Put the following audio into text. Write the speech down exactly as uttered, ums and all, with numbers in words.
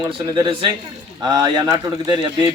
Derese ya natun gider ya.